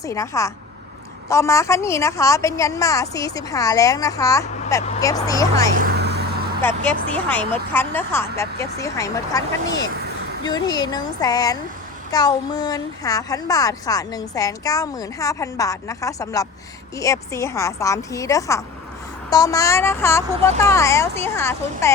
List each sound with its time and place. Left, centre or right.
0.0 s a woman's voice: centre
5.8 s vehicle: right
6.6 s a woman's voice: centre